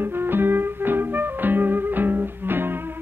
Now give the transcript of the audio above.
(no speech)